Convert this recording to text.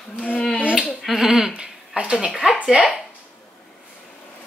Hast du eine Katze?